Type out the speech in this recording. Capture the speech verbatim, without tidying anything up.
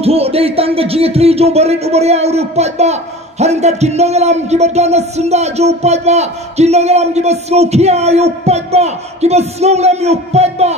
Thu dei tang ke jing tri jo barit ubaria uru pat ba haringkat kinong alam ki badana senda jo pat ba kinong alam ki ba sngau kia yo pat ba ki ba sngau lam yo pat ba.